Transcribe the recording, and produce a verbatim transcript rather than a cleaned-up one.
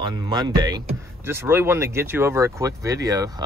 On Monday. Just really wanted to get you over a quick video.